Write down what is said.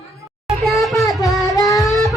पाचव्या.